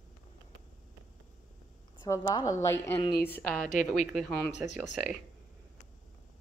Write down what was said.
So a lot of light in these David Weekley homes, as you'll see.